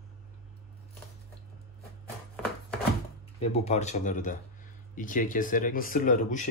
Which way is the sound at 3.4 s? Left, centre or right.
Centre.